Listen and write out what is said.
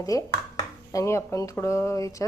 आणि आपण थोडं याच्यात.